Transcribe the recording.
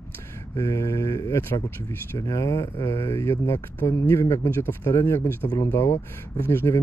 E-Trac oczywiście, nie? Jednak to nie wiem, jak będzie to w terenie, jak będzie to wyglądało. Również nie wiem,